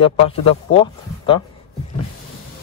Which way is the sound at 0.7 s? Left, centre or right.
Centre.